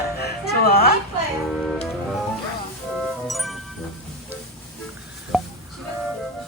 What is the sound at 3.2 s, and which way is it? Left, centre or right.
Music, centre.